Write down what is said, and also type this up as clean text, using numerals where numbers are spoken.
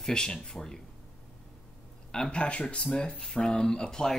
Efficient for you. I'm Patrick Smith from Apply.